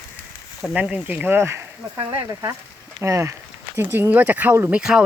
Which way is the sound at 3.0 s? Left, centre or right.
Right.